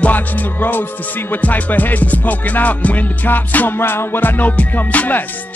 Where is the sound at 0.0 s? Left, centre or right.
Left.